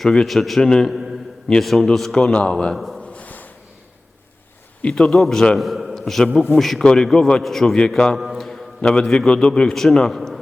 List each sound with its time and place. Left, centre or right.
0.0 s a man's voice: centre
0.3 s a man's voice: centre
0.6 s a man's voice: centre
0.9 s a sound: centre
1.5 s a man's voice: centre
2.7 s speech: centre
3.0 s a sound: left
4.8 s a man's voice: centre